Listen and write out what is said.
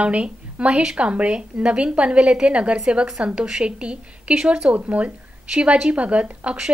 महेश कांबळे, नवीन पनवेल येथे नगरसेवक संतोष शेट्टी, किशोर चौतमोल, शिवाजी भगत, अक्षय.